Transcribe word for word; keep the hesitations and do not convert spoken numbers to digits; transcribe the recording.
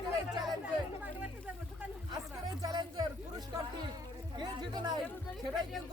এই চ্যালেঞ্জে আজকের এই চ্যালেঞ্জের পুরস্কারটি কে জিতে নেয় সেটাই কিন্তু।